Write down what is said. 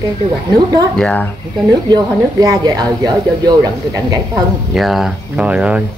Cái quạt nước đó. Dạ. Cho nước vô hay nước ra vậy dở cho vô đặng đặng gãy phân. Dạ. Trời ơi.